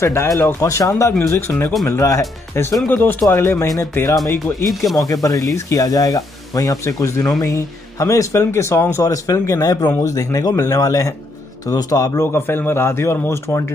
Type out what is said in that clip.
Dialogue और शानदार music सुनने को मिल रहा है। इस फिल्म को दोस्तों अगले महीने 13 मई को ईद के मौके पर रिलीज किया जाएगा। वहीं अब से कुछ दिनों में ही हमें इस फिल्म के सॉन्ग्स और इस फिल्म के नए प्रोमोज देखने को मिलने वाले हैं। तो दोस्तों आप लोगों का फिल्म राधे और मोस्ट वांटेड।